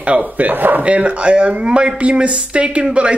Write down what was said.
outfit. And I might be mistaken, but I